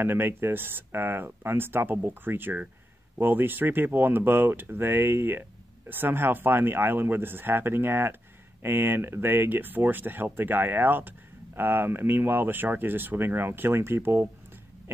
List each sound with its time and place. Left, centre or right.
0.0 s speech: right